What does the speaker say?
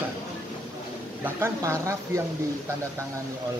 Bahkan paraf yang ditandatangani oleh